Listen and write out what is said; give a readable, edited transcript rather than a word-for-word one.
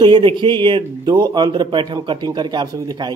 तो ये देखिए, ये दो अंदर पैट हम कटिंग करके आप सभी दिखाएंगे।